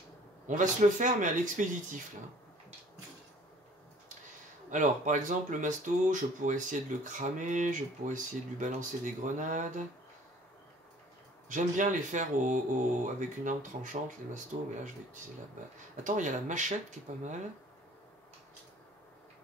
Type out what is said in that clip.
On va se le faire, mais à l'expéditif, là. Alors, par exemple, le masto, je pourrais essayer de le cramer, je pourrais essayer de lui balancer des grenades. J'aime bien les faire avec une arme tranchante, les mastos, mais là, je vais utiliser la... Attends, il y a la machette qui est pas mal.